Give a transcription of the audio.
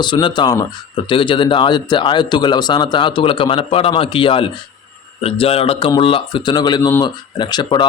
സുന്നത്താണ്. പ്രത്യേകിച്ച് അതിന്റെ ആദ്യത്തെ ആയത്തുകൾ അവസാനത്തെ ആയത്തുകളൊക്കെ മനഃപ്പാഠമാക്കിയാൽ ദജ്ജാൽ അടക്കമുള്ള ഫിത്നകളിൽ നിന്ന് രക്ഷപ്പെടാൻ.